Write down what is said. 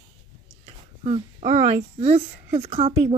Alright, this his copy.